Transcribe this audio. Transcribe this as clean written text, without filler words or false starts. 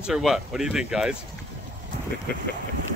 Or what? What do you think, guys?